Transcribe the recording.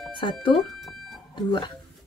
1, 2.